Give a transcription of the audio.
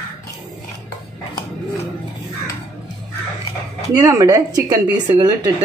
ഇനി നമ്മുടെ ചിക്കൻ പീസുകൾ ഇട്ടിട്ട്